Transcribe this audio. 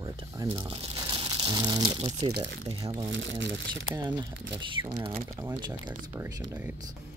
I'm not. And let's see that they have them in the chicken, the shrimp. I want to check expiration dates.